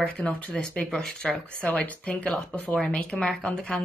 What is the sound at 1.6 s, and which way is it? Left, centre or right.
Speech, left.